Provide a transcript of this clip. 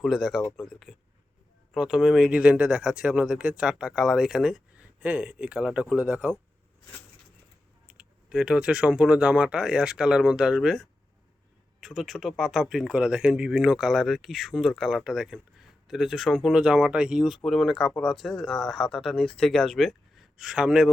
খুলে দেখাবো আপনাদেরকে। প্রথমে আমি এই ডিজাইনটা দেখাচ্ছি আপনাদেরকে, চারটা কালার এখানে। হ্যাঁ, এই কালারটা খুলে দেখাও। তো এটা হচ্ছে সম্পূর্ণ জামাটা অ্যাশ কালার মধ্যে আসবে, ছোট ছোট পাতা প্রিন্ট করা, দেখেন বিভিন্ন কালারের, কি সুন্দর কালারটা দেখেন। তো এটা হচ্ছে সম্পূর্ণ জামাটা, হিউজ পরিমাণে কাপড় আছে, আর হাতাটা নিচ থেকে আসবে, সামনে এবং।